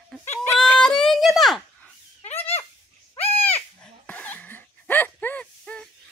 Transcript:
मारेंगे ना।